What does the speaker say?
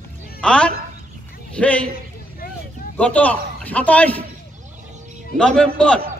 আর সেই গত 27 নভেম্বর।